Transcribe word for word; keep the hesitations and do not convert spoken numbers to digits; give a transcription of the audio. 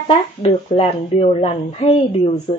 Bác được làm điều lành hay điều dữ.